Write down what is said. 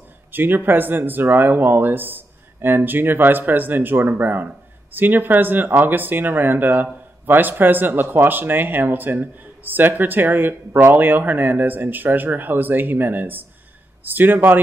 Junior President Zariah Wallace, and Junior Vice President Jordan Brown. Senior President Augustine Aranda, Vice President LaQuashane Hamilton, Secretary Braulio Hernandez, and Treasurer Jose Jimenez. Student Body